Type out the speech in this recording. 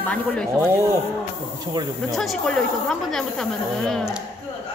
많이 걸려 있어가지고. 오, 미쳐버리죠 그냥. 몇 천씩 걸려 있어서 한 번 잘못하면은.